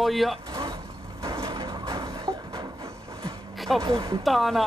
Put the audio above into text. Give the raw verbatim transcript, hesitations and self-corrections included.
Caputtana.